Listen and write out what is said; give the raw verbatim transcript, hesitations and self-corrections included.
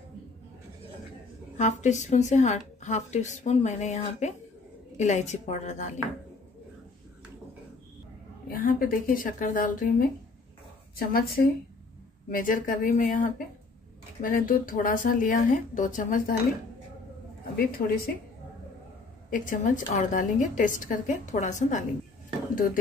Half tea spoon से half tea spoon मैंने यहाँ पे इलायची पाउडर डाली। यहाँ पे देखिए शक्कर डाल रही हूँ मैं, चम्मच से मेजर कर रही हूँ मैं। यहाँ पे मैंने दूध थोड़ा सा लिया है, दो चम्मच डाली। अभी थोड़ी सी एक चम्मच और डालेंगे, टेस्ट करके थोड़ा सा डालेंगे दूध।